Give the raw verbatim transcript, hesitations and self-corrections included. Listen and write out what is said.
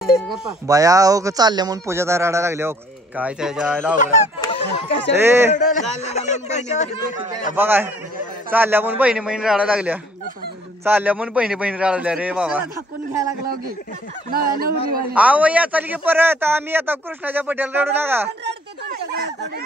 बाया हो चालल्या म्हणून पूजा रडायला लागली हो. काय त्याच्या आईला अवघड आहे. ए बघा, चालल्या म्हणून बहिणी बहिणी रडायला लागल्या, चालल्या म्हणून बहिणी बहिणी रडायला लागल्या रे बाबा. झाकून घ्यायला लागला की नव्या नवरीवाली. आहो या चाल की परत आम्ही आता कृष्णाच्या पटेल रडू नका. रडते तुमच्या.